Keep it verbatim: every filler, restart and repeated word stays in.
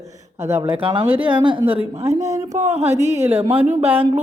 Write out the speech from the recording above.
അത് അവളെ കാണാൻ വരികയാണ് എന്നറിയും. അതിനതിനിപ്പോൾ ഹരി അല്ല മനു ബാംഗ്ലൂർ.